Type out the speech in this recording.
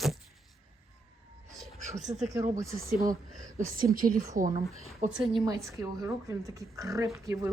Що це таке робиться з цим телефоном? Оце німецький огірок, він такий крепкий.